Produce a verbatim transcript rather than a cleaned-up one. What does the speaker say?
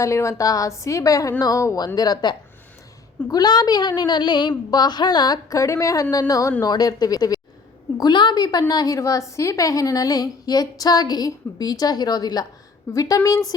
ಅಲ್ಲಿರುವಂತಹ ಸೀಬೆ ಹಣ್ಣು ಹೊಂದಿರುತ್ತೆ. ಗುಲಾಬಿ ಹಣ್ಣಿನಲ್ಲಿ ಬಹಳ ಕಡಿಮೆ ಹಣ್ಣನ್ನು ನೋಡಿರ್ತೀವಿ. ಗುಲಾಬಿ ಬಣ್ಣ ಇರುವ ಸೀಬೆ ಹಣ್ಣಿನಲ್ಲಿ ಹೆಚ್ಚಾಗಿ ಬೀಜ ಇರೋದಿಲ್ಲ. Vitamin C.